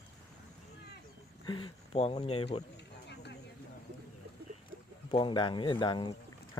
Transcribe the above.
ปองมันใหญ่โพด ปองด่างนี่ด่าง